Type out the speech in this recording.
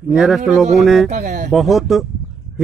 Nearest लोगों ने बहुत।